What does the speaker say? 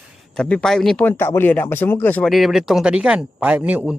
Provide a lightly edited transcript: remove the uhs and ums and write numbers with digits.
Tapi pipe ni pun tak boleh nak basuh muka sebab dia daripada tong tadi kan. Pipe ni.